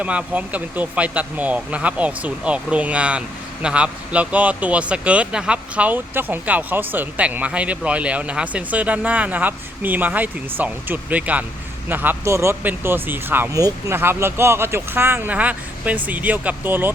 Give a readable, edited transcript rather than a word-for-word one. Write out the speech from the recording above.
มาพร้อมกับเป็นตัวไฟตัดหมอกนะครับ ออกศูนย์ออกโรงงานนะครับ แล้วก็ตัวสเกิร์ตนะครับเขาเจ้าของเก่าเขาเสริมแต่งมาให้เรียบร้อยแล้วนะฮะเซ็นเซอร์ด้านหน้านะครับ มีมาให้ถึง 2 จุดด้วยกันนะครับ ตัวรถเป็นตัวสีขาวมุกนะครับ แล้วก็กระจกข้างนะฮะเป็นสีเดียวกับตัวรถ